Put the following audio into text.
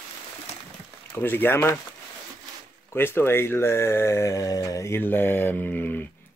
Come si chiama? Questo è il